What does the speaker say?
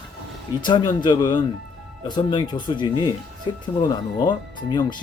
2차 면접은 6명의 교수진이 세 팀으로 나누어 2명씩.